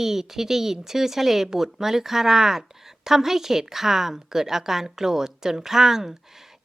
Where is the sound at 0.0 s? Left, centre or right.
Centre.